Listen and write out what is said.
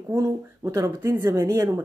يكونوا مترابطين زمنيا.